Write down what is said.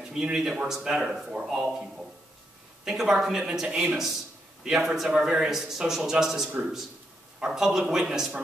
Community that works better for all people. Think of our commitment to Amos, the efforts of our various social justice groups, our public witness for